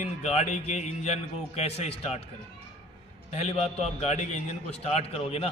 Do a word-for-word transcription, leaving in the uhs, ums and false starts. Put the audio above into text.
गाड़ी के इंजन को कैसे स्टार्ट करें। पहली बात तो आप गाड़ी के इंजन को स्टार्ट करोगे ना।